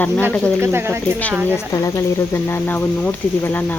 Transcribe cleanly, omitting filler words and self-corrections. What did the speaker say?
ಕರ್ನಾಟಕದಲ್ಲಿ ಇಂಥ ಪ್ರೇಕ್ಷಣೀಯ ಸ್ಥಳಗಳಿರೋದನ್ನು ನಾವು ನೋಡ್ತಿದೀವಲ್ಲ.